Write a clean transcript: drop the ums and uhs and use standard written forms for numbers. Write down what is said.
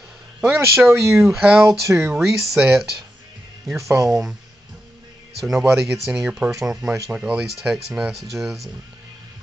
I'm going to show you how to reset your phone so nobody gets any of your personal information, like all these text messages and